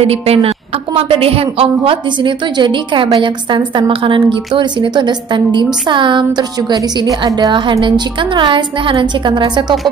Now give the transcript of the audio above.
Di Penang. Aku mampir di Heng Ong Huat. Di sini tuh jadi kayak banyak stand-stand makanan gitu. Di sini tuh ada stand dimsum, terus juga di sini ada Hainan Chicken Rice. Nah, Hainan Chicken Rice tuh aku